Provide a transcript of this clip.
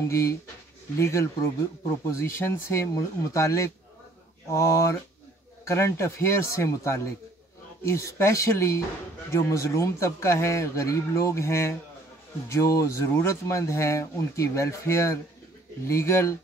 होंगी legal proposition से मुतालिक और करंट अफेयर्स से मुतालिक, स्पेशली जो मज़लूम तबका है, गरीब लोग हैं, जो ज़रूरतमंद हैं, उनकी वेलफेयर, लीगल।